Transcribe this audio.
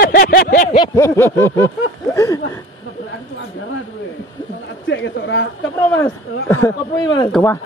Nabrak aku pelanggaran kowe. Tak cek kesok ora. Kepro, Mas. Kepro, Mas. Kewah.